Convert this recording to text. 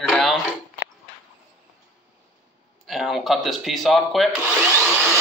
Down, and we'll cut this piece off quick.